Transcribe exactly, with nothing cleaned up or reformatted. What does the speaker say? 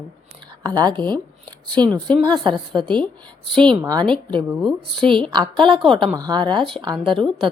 అలాగే శ్రీ నృసింహ సరస్వతి, శ్రీ మాణిక్ ప్రభువు, శ్రీ అక్కలకోట మహారాజ్ అందరూ.